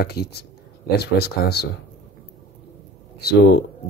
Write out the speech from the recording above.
It. Let's press cancel. So.